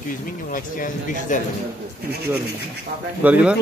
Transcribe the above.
200 ming, ular 550 ming. 550 ming. Belgilar.